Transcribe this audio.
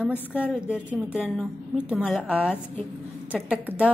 नमस्कार विद्यार्थी मित्रांनो, मी तुम्हाला आज एक चटकदार.